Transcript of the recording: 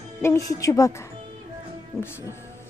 Let me see Chewbacca. Let me see.